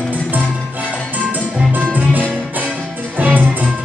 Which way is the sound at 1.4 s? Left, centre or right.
Right.